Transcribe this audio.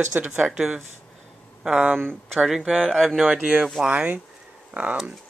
Just a defective charging pad. I have no idea why.